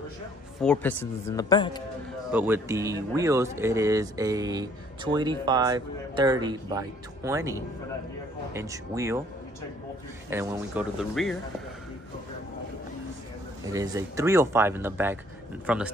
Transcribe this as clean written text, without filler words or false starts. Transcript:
Four pistons in the back, but with the wheels, it is a 285 30 by 20 inch wheel. And when we go to the rear, it is a 305 in the back from the